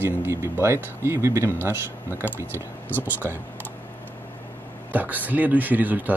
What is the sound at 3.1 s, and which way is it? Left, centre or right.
Speech, right.